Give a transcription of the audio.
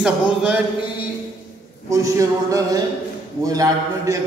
Suppose that कि कोई share holder है, वो अलॉटमेंट या।